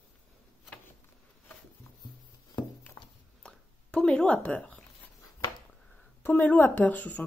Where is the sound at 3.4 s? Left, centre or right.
Centre.